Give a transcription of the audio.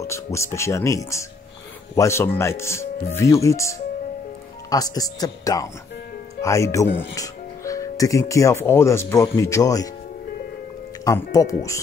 With special needs. While some might view it as a step down, I don't. Taking care of others brought me joy and purpose.